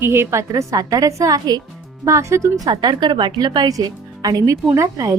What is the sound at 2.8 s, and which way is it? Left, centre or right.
A woman's voice, right.